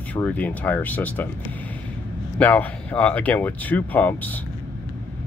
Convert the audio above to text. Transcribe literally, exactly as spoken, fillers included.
through the entire system. Now, uh, again, with two pumps,